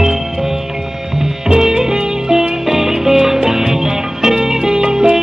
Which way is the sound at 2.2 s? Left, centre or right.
Centre.